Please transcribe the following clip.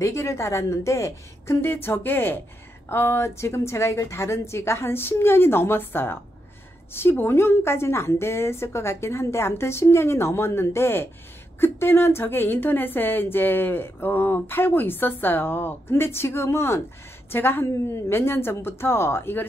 4개를 달았는데, 근데 저게 지금 제가 이걸 달은 지가 한 10년이 넘었어요. 15년까지는 안 됐을 것 같긴 한데 아무튼 10년이 넘었는데, 그때는 저게 인터넷에 이제 팔고 있었어요. 근데 지금은 제가 한 몇 년 전부터 이걸